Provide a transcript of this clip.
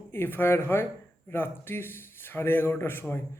FIR হয় রাত্রি 11:30টার সময়।